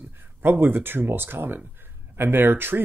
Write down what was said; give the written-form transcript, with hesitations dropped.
Probably the two most common. And they are treated.